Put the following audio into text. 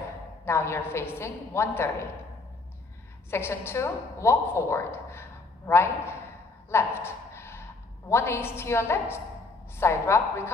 Now you're facing 130. Section 2, walk forward. Right, left. 1 ace to your left, side rock.